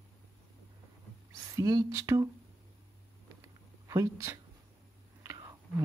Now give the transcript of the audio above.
CH2 H।